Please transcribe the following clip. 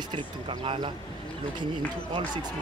District Nkangala, looking into all 6.